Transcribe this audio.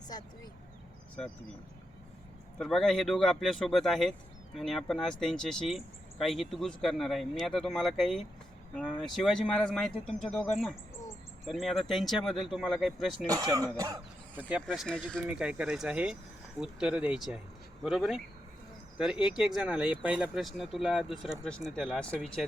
सातवी. सातवी. तर बघा, हे दोघं आपल्यासोबत आहेत आणि आपण आज त्यांच्याशी काही हितगुज करणार आहे. मी आता तुम्हाला काही शिवाजी महाराज माहिती आहे तुमच्या दोघांना? हो. तर मी आता त्यांच्याबद्दल तुम्हाला काही प्रश्न विचारणार आहे. तर त्या प्रश्नाची तुम्ही काय करायचं आहे, उत्तरं द्यायची आहे, बरोबर आहे? तर एक एक जणाला, हे पहिला प्रश्न तुला, दुसरा प्रश्न त्याला, असं विचार.